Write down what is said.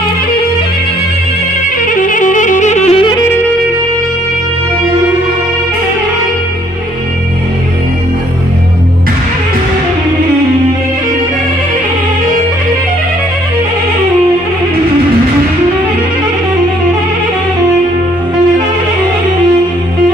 (no speech)